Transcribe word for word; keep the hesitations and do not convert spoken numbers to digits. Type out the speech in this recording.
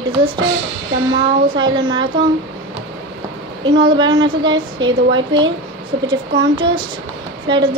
Disaster, the Mouse Island Marathon, Ignore the Background Noise guys, Save the White Whale, Super Chef Contest, Flight of the